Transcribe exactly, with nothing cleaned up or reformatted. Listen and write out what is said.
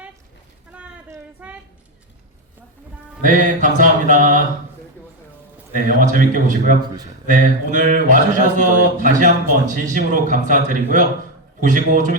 하나, 둘, 셋. 고맙습니다. 네, 감사합니다. 네, 영화 재밌게 보시고요. 네, 오늘 와주셔서 다시 한번 진심으로 감사드리고요. 보시고 좀.